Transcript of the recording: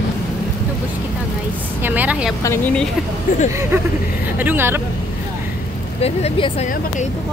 Itu bus kita guys. Yang merah ya, bukan yang ini. Aduh ngarep. Biasanya pakai itu.